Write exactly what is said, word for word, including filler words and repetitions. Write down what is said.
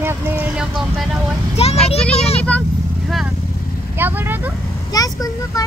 अपने यूनिफॉर्म पहना हुआ है। एक्चुअली यूनिफॉर्म, हाँ क्या बोल रहा तू? क्या स्कूल में?